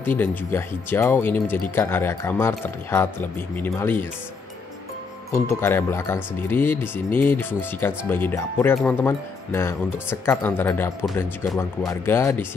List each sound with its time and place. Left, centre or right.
0.2 s speech: centre
5.3 s speech: centre